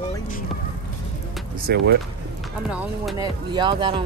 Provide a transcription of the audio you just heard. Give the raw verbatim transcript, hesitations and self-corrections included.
You said what? I'm the only one that y'all got on.